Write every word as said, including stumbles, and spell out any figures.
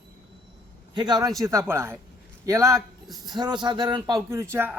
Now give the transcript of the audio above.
हे गावरान सीताफळ आहे. याला सर्वसाधारण पाव किलोच्या.